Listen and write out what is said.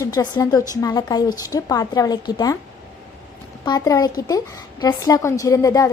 ட்ரெஸ்லாம் துவச்சி மேலே காய வச்சுட்டு பாத்திரம் விளக்கிட்டேன். பாத்திரம் விளக்கிட்டு ட்ரெஸ்லாம் கொஞ்சம் இருந்தது. அது.